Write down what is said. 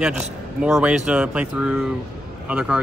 Yeah, just more ways to play through other cards.